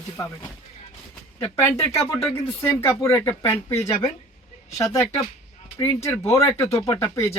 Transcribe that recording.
পাবেন। এটা প্যান্টের কাপড়টা কিন্তু সেম কাপড়ের একটা প্যান্ট পেয়ে যাবেন, সাথে একটা প্রিন্টের বড় একটা দোপাট্টা পেয়ে যাবেন।